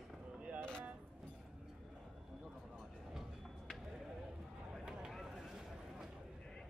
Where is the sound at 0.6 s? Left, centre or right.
Centre.